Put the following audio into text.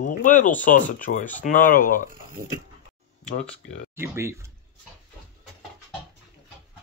Little sauce of choice, not a lot. Looks good. You beef.